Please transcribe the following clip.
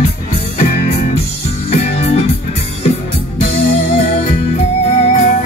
(no speech)